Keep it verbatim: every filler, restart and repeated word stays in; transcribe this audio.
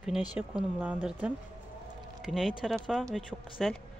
Güneşe konumlandırdım. Güney tarafa ve çok güzel.